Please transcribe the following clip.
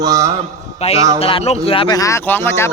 ไปตลาดโรงเกลือ ไปหาของมาจับ